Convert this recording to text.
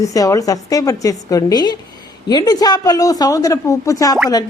చూసేవాళ్ళు సబ్స్క్రైబర్ చేసుకోండి. ఎండు చేపలు, సముద్రపు ఉప్పు చేపలు అంటే.